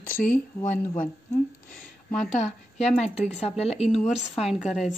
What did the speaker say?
3 1 1. मग आता या मॅट्रिक्स आपल्याला इन्व्हर्स फाइंड करायचं.